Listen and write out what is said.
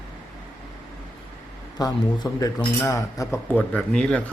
ป้าหมูสมเด็จวังหน้า ถ้าประกวดแบบนี้แหละ